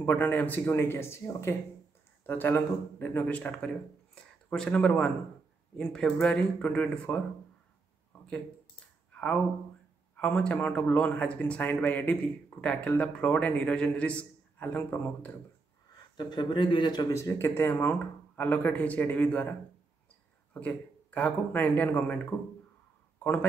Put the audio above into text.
Important MCQ ନେଇକି ଆସିଛି। Okay, ତ ଚାଲନ୍ତୁ ଡେରି ନକରି ଷ୍ଟାର୍ଟ କରିବା। Question number 1, in February 2024, okay, how much amount of loan has been signed by ADB to tackle the flood and erosion risk along Brahmaputra river? ତ ଫେବୃଆରୀ 2024ରେ କେତେ amount allocate ହେଇଛି ADB ଦ୍ୱାରା, ଓକେ, କାହାକୁ ନା ଇଣ୍ଡିଆନ୍ ଗଭର୍ଣ୍ଣମେଣ୍ଟକୁ, କ'ଣ ପାଇଁ?